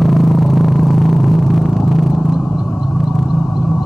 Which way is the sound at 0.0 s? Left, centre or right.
Centre.